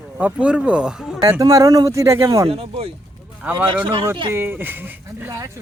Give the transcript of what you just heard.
অপূর্ব। তোমার অনুভূতিটা কেমন? আমার অনুভূতি।